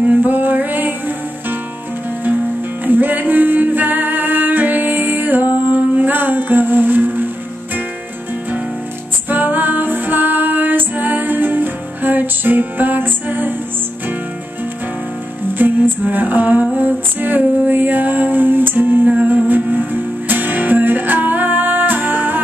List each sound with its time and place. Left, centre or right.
0.0 s music: right
2.8 s music: right
9.3 s music: right
15.5 s music: right
16.7 s female singing: right
19.0 s music: right